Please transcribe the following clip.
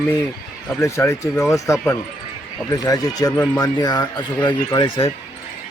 मी आपल्या शाळेचे व्यवस्थापन, आपल्या शाळेचे चेअरमन माननीय अशोकरावजी काळेसाहेब.